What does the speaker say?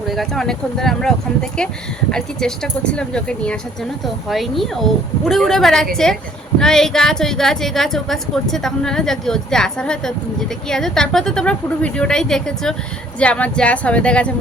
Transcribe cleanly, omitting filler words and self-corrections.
পড়ে গেছে। অনেকক্ষণ ধরে আমরা ওখান থেকে আর কি চেষ্টা করছিলাম যে ওকে নিয়ে আসার জন্য, তো হয়নি। ও উড়ে উড়ে বেড়াচ্ছে, না এই গাছ ওই গাছ এই গাছ ও গাছ করছে। তখন না যাক, ও যদি আসার হয় তো নিজে থেকেই আসে। তারপর তো তোমরা পুরো ভিডিওটাই দেখেছো যে আমার যা সবেদা গাছে।